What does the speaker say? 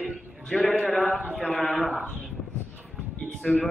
Violette Allard qui ferme la marche. It's a